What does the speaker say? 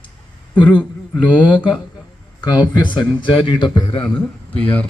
ഒരു ലോക കാവ്യ സഞ്ചാരിയുടെ പേരാണ് VR.